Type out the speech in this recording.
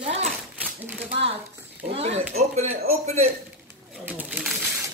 That in the box. Open it, open it, open it.